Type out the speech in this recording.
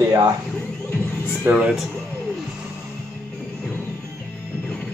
Der Spirit.